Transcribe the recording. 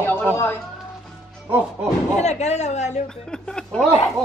La cara de la Guadalupe.